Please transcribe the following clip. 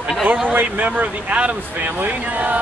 An overweight member of the Addams Family. No.